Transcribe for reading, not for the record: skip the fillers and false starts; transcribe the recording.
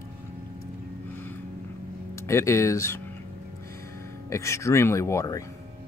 It is extremely watery.